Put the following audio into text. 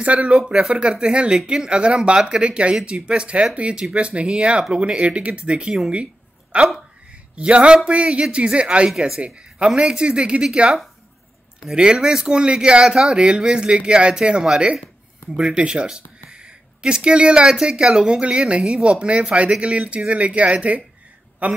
सारे लोग प्रेफर करते हैं। लेकिन अगर हम बात करें क्या ये चीपेस्ट है, तो ये चीपेस्ट नहीं है। आप लोगों ने एयर टिकट्स देखी होंगी। अब यहाँ पे ये चीजें आई कैसे? हमने एक चीज देखी थी, क्या रेलवेज कौन लेके आया था? रेलवेज लेके आए थे हमारे ब्रिटिशर्स। किसके लिए लाए थे? क्या लोगों के लिए? नहीं, वो अपने फायदे के लिए चीजें लेके आए थे। हमने